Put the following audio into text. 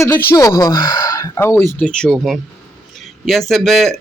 До чого? А ось до чого. Я себе.